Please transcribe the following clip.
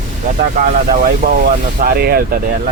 ಗತಕಾಲದ ವೈಭವವನ್ನು ಸಾರಿ ಹೇಳ್ತದೆ ಎಲ್ಲ.